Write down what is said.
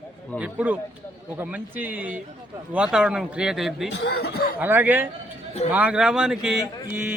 ఎప్పుడు ఒక మంచి వాతావరణం క్రియేట్ అయింది. అలాగే మా గ్రామానికి ఈ